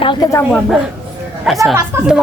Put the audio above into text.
কালকে যাবো আমরা। আচ্ছা।